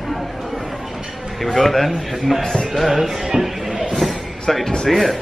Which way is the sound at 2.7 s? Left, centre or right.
Centre.